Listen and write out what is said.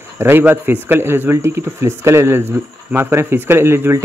रही बात physical eligibility की, तो फिजिकल एलिजिबिलिटी